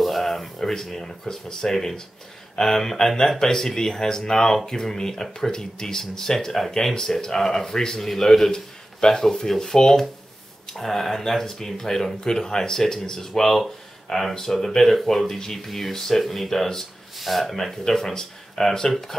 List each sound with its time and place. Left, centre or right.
0.0 s a man's voice: centre
15.3 s speech: left
15.6 s speech: centre